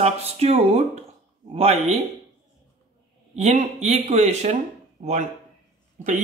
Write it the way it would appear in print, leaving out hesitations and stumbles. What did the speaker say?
Substitute y in equation 1. இப்போ.